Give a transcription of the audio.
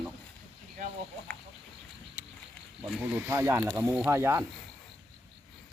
บรรพบุรุษพายานแล้วก็หมู่พายาน